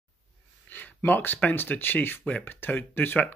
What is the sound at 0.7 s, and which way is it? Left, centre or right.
Speech, left.